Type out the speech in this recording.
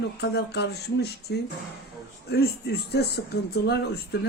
O kadar karışmış ki üst üste sıkıntılar üstüne.